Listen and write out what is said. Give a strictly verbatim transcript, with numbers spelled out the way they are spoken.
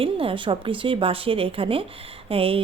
সব কিছুই বাঁশের এখানে। এই।